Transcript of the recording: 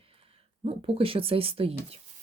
Ну, поки що цей стоїть.